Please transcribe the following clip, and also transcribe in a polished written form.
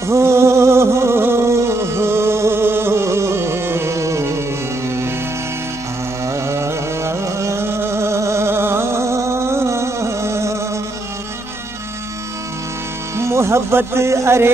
हो मोहब्बत अरे।